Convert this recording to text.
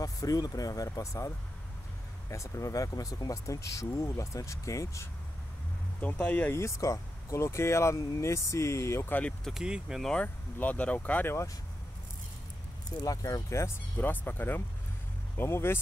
Frio na primavera passada. Essa primavera começou com bastante chuva, bastante quente. Então tá aí a isca, ó. Coloquei ela nesse eucalipto aqui, menor, do lado da araucária, eu acho. Sei lá que árvore que é essa, grossa pra caramba. Vamos ver.